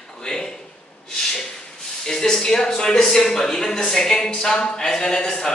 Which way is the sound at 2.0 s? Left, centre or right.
Centre.